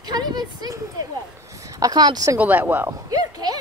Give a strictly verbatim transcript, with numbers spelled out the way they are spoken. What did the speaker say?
Can't even single that well. I can't single that well. You can.